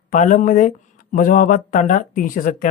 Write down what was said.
पालममध्ये मजमाबाद तांडा 397.